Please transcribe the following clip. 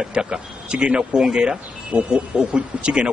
Ttaka kigenda kwongera kigenda.